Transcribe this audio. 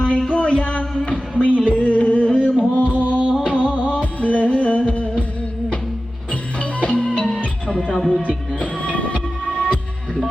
ก็ยังไม่ลืมหอมเลย ข้าพเจ้าพูดจริงนะ ถึง